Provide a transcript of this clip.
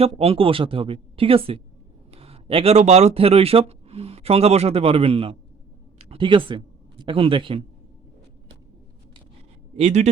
অঙ্ক বসাতে হবে, ঠিক আছে? 11, 12, 13 এইসব সংখ্যা বসাতে পারবেন না, ঠিক আছে? এখন দেখেন এই দুইটা।